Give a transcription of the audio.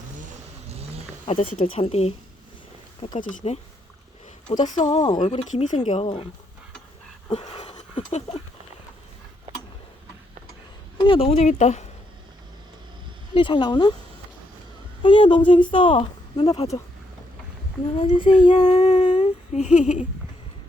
아저씨들 잔디 깎아주시네. 모자 써. 얼굴에 김이 생겨. 할리야 너무 재밌다. 할리 잘 나오나? 할리야 너무 재밌어. 누나 봐줘. 누나 봐주세요.